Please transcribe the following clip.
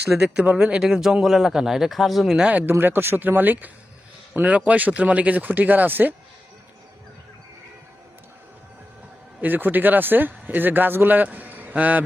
আসলে দেখতে পারবেন এটা কিন্তু জঙ্গল এলাকা না, এটা খার জমি না, একদম রেকর্ড সূত্রের মালিক। ওনারা কয় সূত্রের মালিক। এই যে খুঁটিকার আছে, এই যে খুঁটিকার আছে, এই যে গাছগুলা।